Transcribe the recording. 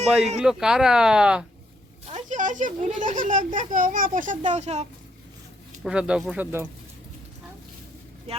বা এগুলো কারা? আসো আসো, বুড়ো দেখো, লোক দেখো, মা প্রসাদ দাও সব। প্রসাদ দাও, প্রসাদ দাও।